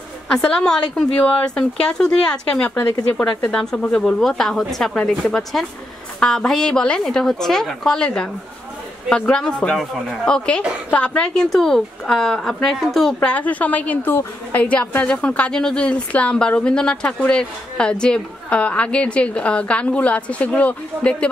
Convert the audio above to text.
আসসালামু আলাইকুম ভিউয়ার্স, আমি কেয়া চৌধুরী। আজকে আমি আপনাদেরকে যে প্রোডাক্টের দাম সম্পর্কে বলবো তা হচ্ছে, আপনারা দেখতে পাচ্ছেন, ভাইয়াই বলেন, এটা হচ্ছে কলের গান বা গ্রামোফোন। ওকে, তো আপনারা কিন্তু প্রায়শ সময় কিন্তু এই যে আপনারা যখন কাজী নজরুল ইসলাম বা রবীন্দ্রনাথ ঠাকুরের যে আগের যে গানগুলো আছে সেগুলো দেখতে।